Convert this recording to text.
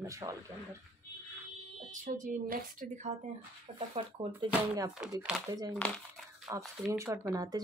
Shawl के अंदर। अच्छा जी, नेक्स्ट दिखाते हैं, फटाफट खोलते जाएंगे, आपको दिखाते जाएंगे, आप स्क्रीनशॉट बनाते।